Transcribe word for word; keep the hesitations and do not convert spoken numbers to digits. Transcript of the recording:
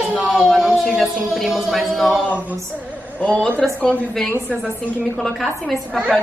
Nova, não tive assim primos mais novos ou outras convivências assim que me colocassem nesse papel.